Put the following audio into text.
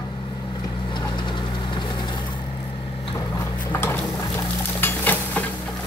(no speech)